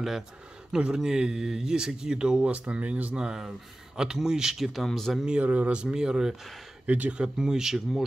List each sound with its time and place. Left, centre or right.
0.7 s speech: centre
3.3 s speech: centre
4.8 s speech: centre
5.4 s speech: right
5.8 s speech: centre
6.9 s speech: right
7.3 s speech: centre